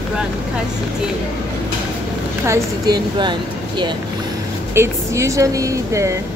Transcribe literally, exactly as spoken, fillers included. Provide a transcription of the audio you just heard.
Brand, Cash Cash brand. Yeah, it's usually the.